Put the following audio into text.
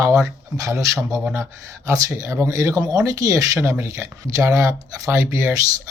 পাওয়ার ভালো সম্ভাবনা আছে। এবং এরকম অনেকেই এসছেন আমেরিকায় যারা 5 ইয়ার্স